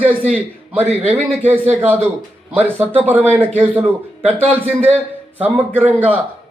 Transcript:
చేసి మరి రెవెన్యూ కేసే కాదు, మరి చట్టపరమైన కేసులు పెట్టాల్సిందే. సమగ్రంగా.